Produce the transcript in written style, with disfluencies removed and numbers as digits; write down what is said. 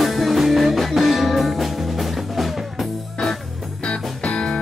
Being here.